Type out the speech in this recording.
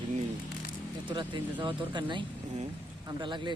এত রাত্রে যাওয়ার দরকার নাই, আমরা লাগলে।